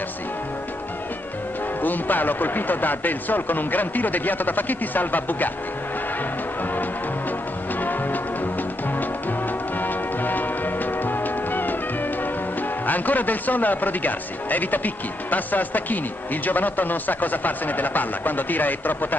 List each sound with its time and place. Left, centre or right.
1.8 s a man's voice: left
9.8 s music: left
12.8 s a man's voice: left